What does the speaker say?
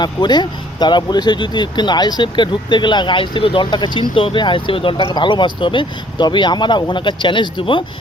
করে তারা বলেছে যদি কিন্তু আইএসএফকে ঢুকতে গেলে আগে আইএসএফের দলটাকে চিনতে হবে, আইএসএফের দলটাকে ভালোবাসতে হবে, তবেই আমরা ওনাকে চ্যালেঞ্জ দেবো।